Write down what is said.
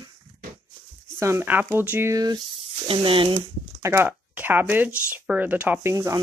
Some apple juice, and then I got cabbage for the toppings on